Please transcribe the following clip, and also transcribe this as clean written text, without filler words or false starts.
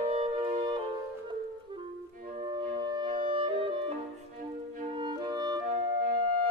(no speech)